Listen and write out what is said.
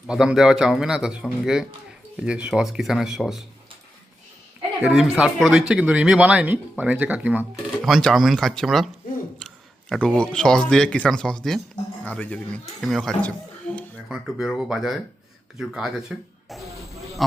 বাদাম দেওয়া চাউমিন আর তার সঙ্গে এই যে সস, কিষানের সস। রিমি সার্ভ করে দিচ্ছে, কিন্তু রিমি বানায়নি, বানিয়েছে কাকিমা। এখন চাউমিন খাচ্ছি আমরা একটু সস দিয়ে, কিষান সস দিয়ে। আর এই যে রিমিও খাচ্ছে। এখন একটু বেরোবো বাজারে, কিছু কাজ আছে।